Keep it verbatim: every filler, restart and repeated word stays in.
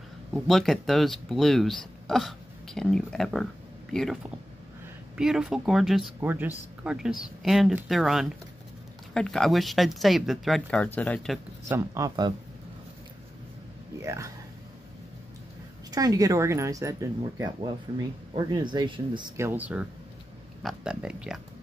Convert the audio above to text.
Look at those blues. Ugh, can you ever? Beautiful. Beautiful, gorgeous, gorgeous, gorgeous. And they're on thread. I wish I'd saved the thread cards that I took some off of. Yeah. I was trying to get organized. That didn't work out well for me. Organization, the skills are not that big, yeah.